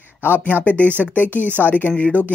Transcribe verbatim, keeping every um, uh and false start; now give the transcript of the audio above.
आप यहाँ पे देख सकते हैं कि सारे कैंडिडेटों की।